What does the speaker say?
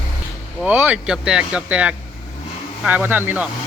โอ้ยเกือบแตกเกือบแตก ตายบ่ท่านพี่น้อง